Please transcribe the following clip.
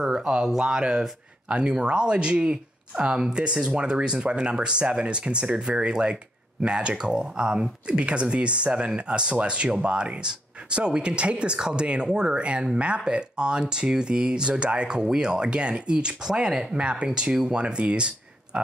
A lot of numerology, this is one of the reasons why the number 7 is considered very like magical, because of these 7 celestial bodies. So we can take this Chaldean order and map it onto the zodiacal wheel. Again, each planet mapping to one of these